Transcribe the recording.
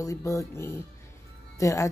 Really bugged me that I